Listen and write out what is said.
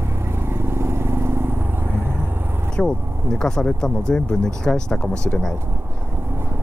今日抜かされたの全部抜き返したかもしれない。